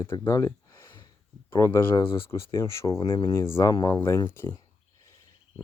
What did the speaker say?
І так далі. Продажа в зв'язку з тим, що вони мені замаленькі.